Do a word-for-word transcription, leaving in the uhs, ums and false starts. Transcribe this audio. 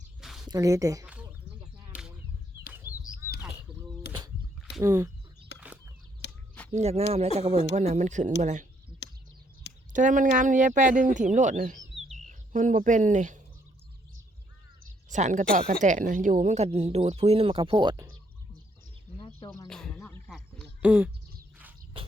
อะไรเด้ มันอยากงามเลย ตัดขึ้นลูก อืม มันอยากงามแล้วจากกระเบิ่งก่อนนะมันขึ้นบ่เลย จะได้มันงามนี่ยายแปรดึงถิ่มโลดนี่ มันบ่เป็นนี่ สารกระเตาะกระแตะนะอยู่มันก็ดูดพุ้ยน้ำมันกระโพด น่าโตมันน่ะเนาะมันตัดขึ้นเลย อืม